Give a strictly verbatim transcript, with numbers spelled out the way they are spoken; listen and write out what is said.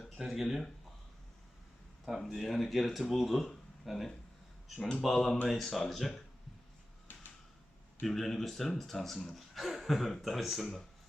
Geliyor. Tamam diye yani Garrett'i buldu. Yani şimdi bağlanmayı sağlayacak. Birbirlerini gösterelim de tanısınlar. Tanışsınlar.